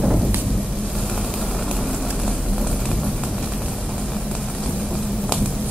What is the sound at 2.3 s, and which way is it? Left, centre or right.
Clip-clop, centre.